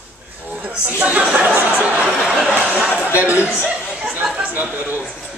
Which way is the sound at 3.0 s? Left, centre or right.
Right.